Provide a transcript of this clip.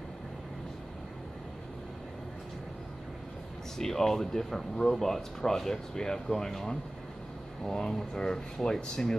See all the different robots projects we have going on, along with our flight simulator.